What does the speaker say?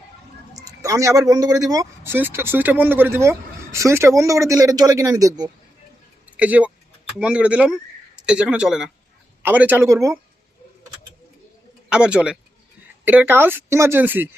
তো আমি আবার বন্ধ করে দিব, সুইচটা বন্ধ করে দিব। সুইচটা বন্ধ করে দিলে এটা চলে কিনা আমি দেখব। এই যে বন্ধ করে দিলাম, এই যে এখনও চলে না। আবার এই চালু করব, আবার চলে। এটার কাজ ইমার্জেন্সি।